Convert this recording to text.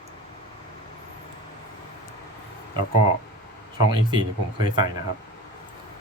แล้วก็ ช่อง X4 ที่ผมเคยใส่นะครับ